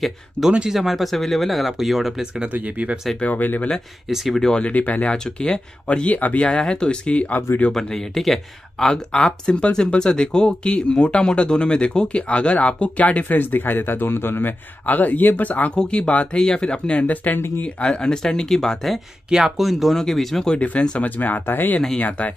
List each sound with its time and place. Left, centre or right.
0.7 s speech: centre
2.5 s speech: right
3.2 s speech: left
4.1 s speech: centre
4.4 s speech: centre
4.6 s speech: left
5.1 s speech: centre
6.4 s speech: centre
7.7 s speech: centre; by 14.5 s left
14.9 s speech: left
15.7 s speech: left
17.0 s speech: left; by 18.9 s centre
19.3 s speech: centre
21.0 s speech: left